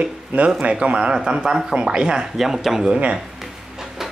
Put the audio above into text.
Nước này có mã là 8807 ha, giá 150 ngàn.